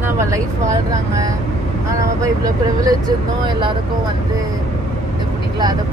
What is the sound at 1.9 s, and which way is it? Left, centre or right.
Speech, centre.